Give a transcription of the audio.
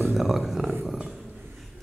दवाखाना।